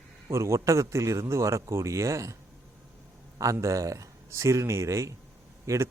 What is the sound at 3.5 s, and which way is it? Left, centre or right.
A man's voice, right.